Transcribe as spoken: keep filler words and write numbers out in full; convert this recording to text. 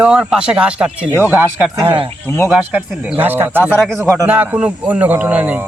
আমার পাশে ঘাস কাটছিল। এও ঘাস কাটছিল? হ্যাঁ। তুমিও ঘাস কাটছিলে? ও, ঘাস কাটছিল। তাছাড়া কিছু ঘটনা না, কোনো অন্য ঘটনা নেই।